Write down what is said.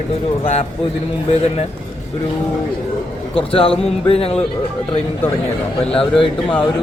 ഒരു റാപ്പ് ഇതിനു മുമ്പേ തന്നെ ഒരു കുറച്ച് നാൾ മുമ്പേ ഞങ്ങൾ ട്രെയിനിങ് തുടങ്ങിയായിരുന്നു. അപ്പോൾ എല്ലാവരുമായിട്ടും ആ ഒരു